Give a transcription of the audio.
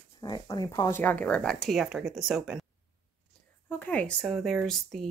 All right, let me pause you. I'll get right back to you after I get this open. Okay, so there's the